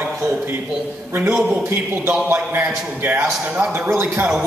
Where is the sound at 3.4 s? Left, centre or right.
Right.